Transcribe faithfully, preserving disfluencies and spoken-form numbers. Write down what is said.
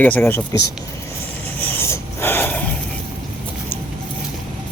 গেছে সব কিছু।